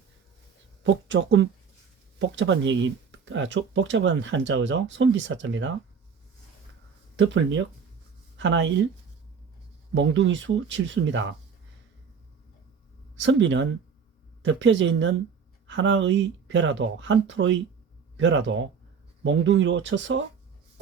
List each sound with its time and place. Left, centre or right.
0.8 s speech: right
7.2 s speech: right
9.9 s speech: right
13.1 s speech: right